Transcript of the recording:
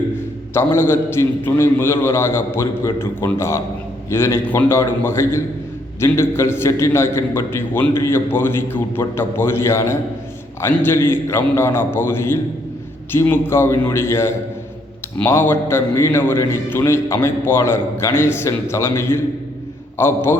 தமிழகத்தின் துணை முதல்வராக பொறுப்பேற்றுக் கொண்டார். இதனை கொண்டாடும் வகையில் திண்டுக்கல் செட்டிநாயக்கன்பட்டி ஒன்றிய பகுதிக்கு உட்பட்ட பகுதியான அஞ்சலி ரவுண்டானா பகுதியில் திமுகவினுடைய மாவட்ட மீனவரணி துணை அமைப்பாளர் கணேசன் தலைமையில் அப்பகுதி.